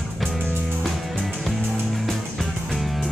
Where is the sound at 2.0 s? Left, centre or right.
Centre.